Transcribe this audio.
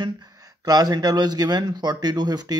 Class interval is given 40 to 50.